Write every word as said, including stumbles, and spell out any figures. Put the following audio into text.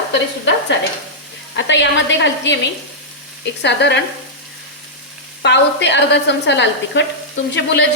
तरी सुद्धा चालेल. आता यामध्ये घालतीये मी एक साधारण पाव ते अर्धा चमचा लाल तिखट. तुमचे मुलं.